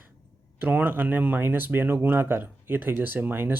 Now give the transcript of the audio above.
ત્રણ અને માઇનસ બેનો ગુણાકાર એ થઈ જશે માઇનસ.